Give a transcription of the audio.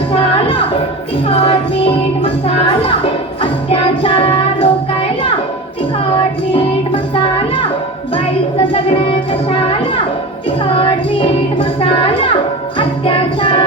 मसाला, तिखट मीठ मसाला, अत्याचार रोकायला तिखट मीठ मसाला, बाईचं जगणं कशाला, तिखट मीठ मसाला, अत्याचार.